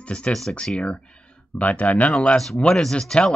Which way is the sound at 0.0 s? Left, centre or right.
Left.